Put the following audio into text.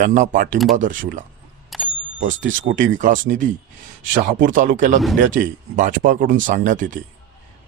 यांना पाठिंबा दर्शविला. 35 कोटी विकास निधी शहापूर तालुक्याला दिल्याचे भाजपाकडून सांगण्यात येते.